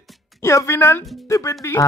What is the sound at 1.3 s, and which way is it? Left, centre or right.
Speech, left.